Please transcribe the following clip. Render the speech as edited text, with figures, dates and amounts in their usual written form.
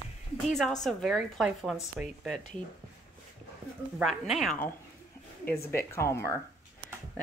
He's also very playful and sweet, but he, right now, is a bit calmer.